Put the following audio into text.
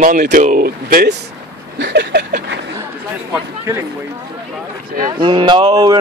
Money to this? Is this what the killing wage looks like? No, we're